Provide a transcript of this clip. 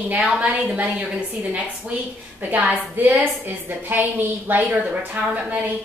Now money, the money you're going to see the next week. But guys, this is the pay me later, the retirement money.